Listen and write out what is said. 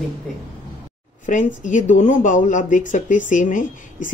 देखते हैं। फ्रेंड्स, ये दोनों बाउल आप देख सकते हैं सेम है।